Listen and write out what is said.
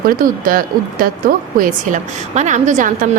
করতে উদ্যত হয়েছিলাম। মানে আমি তো জানতাম না।